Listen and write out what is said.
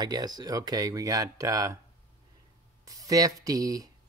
I guess, okay, we got 50.